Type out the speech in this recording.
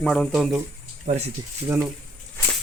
ಮಾಡುವಂಥ ಒಂದು ಪರಿಸ್ಥಿತಿ ಇದನ್ನು.